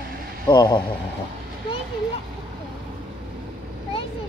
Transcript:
Oh. Where's the